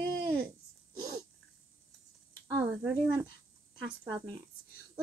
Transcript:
Oh, I've already went past 12 minutes.